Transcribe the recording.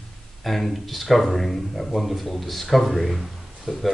and discovering that wonderful discovery that there